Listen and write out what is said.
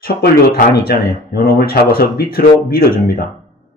척골 요 단 있잖아요. 요 놈을 잡아서 밑으로 밀어줍니다.